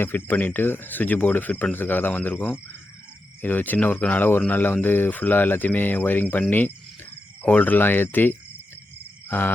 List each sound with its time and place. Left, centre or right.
0.0 s speech: left